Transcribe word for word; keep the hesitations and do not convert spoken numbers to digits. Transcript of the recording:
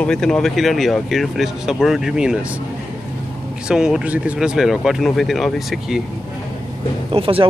noventa e nove aquele ali, ó, queijo fresco sabor de Minas. Que são outros itens brasileiros, ó, quatro e noventa e nove esse aqui. Vamos fazer